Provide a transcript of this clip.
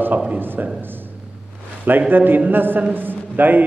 Of his sins. Like that, innocents die.